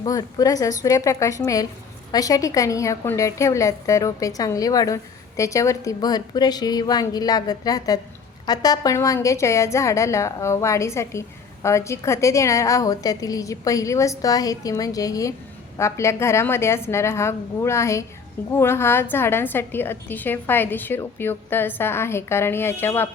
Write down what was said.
भरपूर असा सूर्यप्रकाश मिळेल अशा ठिकाणी ह्या कुंड्या ठेवल्यात तर रोपे चांगली वाढून त्याच्यावरती भरपूर अशी ही वांगी लागत राहतात. आता आपण वांग्याच्या या झाडाला वाढीसाठी जी खते देणार आहोत त्यातील ही जी पहिली वस्तू आहे ती म्हणजे ही आपल्या घरामध्ये असणारा हा गूळ आहे. गूळ हा झाडांसाठी अतिशय फायदेशीर उपयुक्त असा आहे, कारण याच्या वापर.